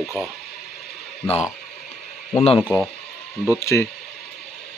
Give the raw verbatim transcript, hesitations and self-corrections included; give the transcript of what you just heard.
か。なあ。女の子、どっち？